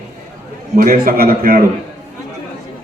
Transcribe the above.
मनेर संघाचा खेळाडू.